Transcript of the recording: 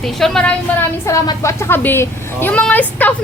Station. Maraming maraming salamat po. At saka, be, yung mga staff.